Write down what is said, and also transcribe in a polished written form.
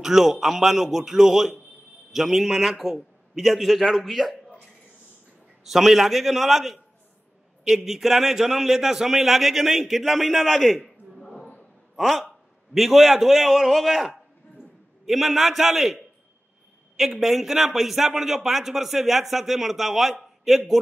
ગોટલો, આંબાનો ગોટલો હોય, જમીનમાં નાખો, બીજા દિવસે ઝાડ ઉગી જાય. સમય લાગે કે ન લાગે? એક દીકરાને જન્મ લેતા સમય લાગે કે નહીં? કેટલા મહિના લાગે? હા, ભીગોયા ધોયા ઓર હો ગયા, એમાં ના ચાલે. એક બેંકના પૈસા પણ જો 5 વર્ષે વ્યાજ સાથે મળતા હોય, એક.